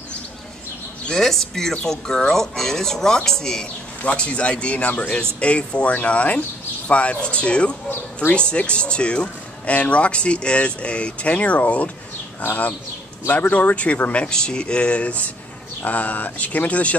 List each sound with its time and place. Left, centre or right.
1.0 s speech: centre
4.0 s speech: left
7.9 s speech: left
8.4 s speech: left
13.3 s speech: left